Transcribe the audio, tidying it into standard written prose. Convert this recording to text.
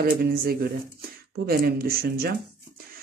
Talebinize göre. Bu benim düşüncem.